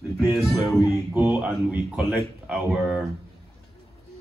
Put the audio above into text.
The place where we go and we collect our